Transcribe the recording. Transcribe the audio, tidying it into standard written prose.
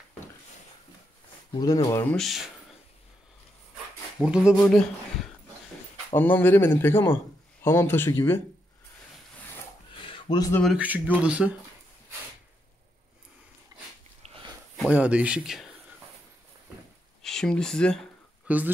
Burada ne varmış? Burada da böyle anlam veremedim pek ama hamam taşı gibi. Burası da böyle küçük bir odası. Bayağı değişik. Şimdi size hızlı.